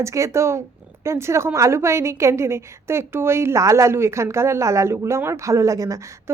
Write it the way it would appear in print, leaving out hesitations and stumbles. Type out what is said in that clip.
আজকে তো সেরকম আলু পাইনি ক্যান্টিনে, তো একটু ওই লাল আলু, এখানকার লাল আলুগুলো আমার ভালো লাগে না। তো।